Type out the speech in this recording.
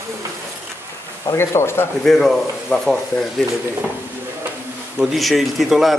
Guarda che tosta. È vero, va forte, delle te. Lo dice il titolare.